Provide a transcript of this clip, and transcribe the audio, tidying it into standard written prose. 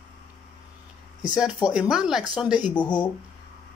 He said, for a man like Sunday Igboho,